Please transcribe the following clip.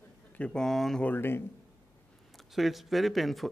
Keep on holding. So it's very painful.